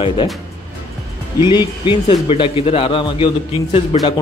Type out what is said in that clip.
ಇದೆ. ಇಲ್ಲಿ queen size bed ಹಾಕಿದ್ದಾರೆ. ಆರಾಮಾಗಿ ಒಂದು king size bed ಹಾಕೊಂಡು.